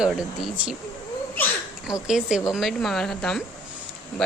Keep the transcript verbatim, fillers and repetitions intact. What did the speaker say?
Order দিয়েছি। ওকে সেবামেড মাখাতাম।